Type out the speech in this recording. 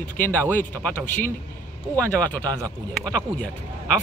Tukienda away tutapata ushindi. Huu uwanja watu wataanza kuja, watakuja tu. Alafu